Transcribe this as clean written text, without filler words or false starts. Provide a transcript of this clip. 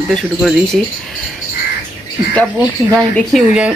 শুরু করে দিয়েছি। তারপর যাই দেখি।